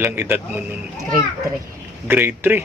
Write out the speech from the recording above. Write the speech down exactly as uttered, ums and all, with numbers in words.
Ilang edad mo nun? Grade three. Grade three.